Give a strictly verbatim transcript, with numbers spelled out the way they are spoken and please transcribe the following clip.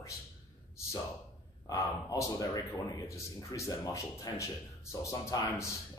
So um, also with that rate coding, it just increases that muscle tension. So sometimes